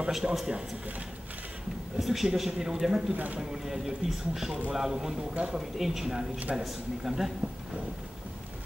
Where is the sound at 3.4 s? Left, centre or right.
Centre.